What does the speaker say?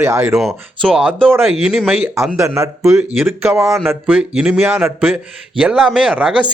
ஆயிடும். ஸோ அதோட இனிமை, அந்த நட்பு, இறுக்கமான நட்பு, இனிமையான நட்பு எல்லாமே ரகசிய.